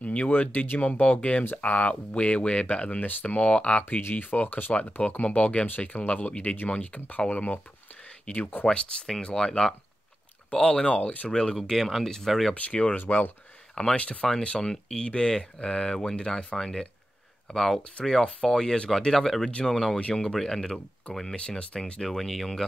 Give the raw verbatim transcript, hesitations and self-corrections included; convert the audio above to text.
Newer Digimon board games are way, way better than this. They're more R P G focused, like the Pokemon board games, so you can level up your Digimon, you can power them up, you do quests, things like that. But all in all, it's a really good game, and it's very obscure as well. I managed to find this on eBay. Uh, when did I find it? About three or four years ago. I did have it originally when I was younger, but it ended up going missing, as things do when you're younger.